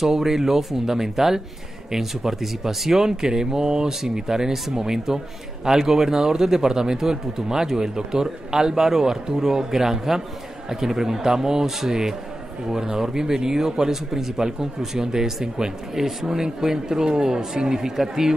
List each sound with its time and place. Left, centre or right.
0.1 s speech: centre